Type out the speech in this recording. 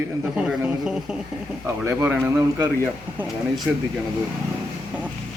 എന്താ പറയണെന്നുള്ളത് അവളെ പറയണെന്ന് അവൾക്കറിയാം. അതാണ് ഈ ശ്രദ്ധിക്കണത്.